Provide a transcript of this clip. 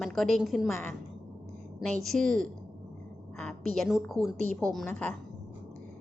มันก็เด้งขึ้นมา ในชื่อ ปิยนุชคูณตีพรมนะคะ